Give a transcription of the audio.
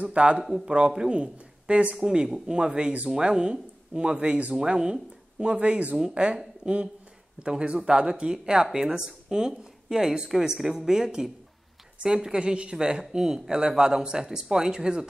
Resultado, o próprio 1. Pense comigo, 1 vezes 1 é 1, 1 vezes 1 é 1, 1 vezes 1 é 1. Então, o resultado aqui é apenas 1 e é isso que eu escrevo bem aqui. Sempre que a gente tiver 1 elevado a um certo expoente, o resultado